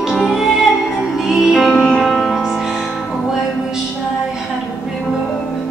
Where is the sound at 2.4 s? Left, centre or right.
Centre.